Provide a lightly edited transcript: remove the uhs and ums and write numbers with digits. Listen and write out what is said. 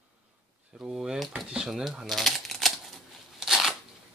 세로의 파티션을 하나.